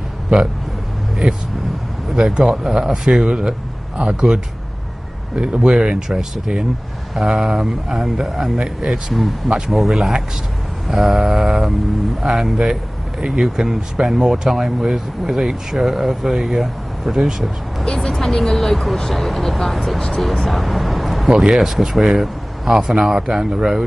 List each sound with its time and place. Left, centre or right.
0.3 s speech: right
2.3 s speech: centre
9.7 s speech: centre
21.3 s speech: centre